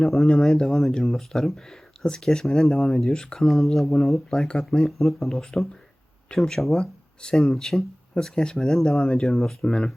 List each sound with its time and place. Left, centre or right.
0.0 s speech: centre
9.3 s speech: centre